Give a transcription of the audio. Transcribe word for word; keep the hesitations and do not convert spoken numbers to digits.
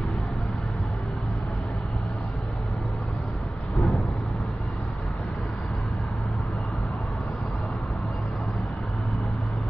(no speech)